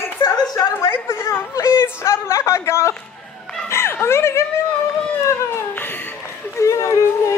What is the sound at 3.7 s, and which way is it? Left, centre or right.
Music, left.